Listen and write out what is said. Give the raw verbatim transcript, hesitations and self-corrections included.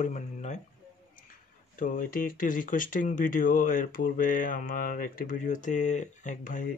পরিমাণ নির্ণয়। তো এটি একটি রিকোয়েস্টিং ভিডিও। এর পূর্বে আমার একটি ভিডিওতে এক ভাই।